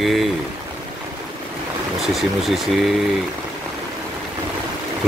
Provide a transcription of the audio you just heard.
Musisi-musisi.